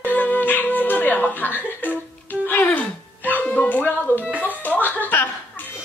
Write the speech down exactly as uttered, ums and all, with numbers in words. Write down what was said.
친구들이랑 막 가. 너 뭐야? 너 뭐 썼어?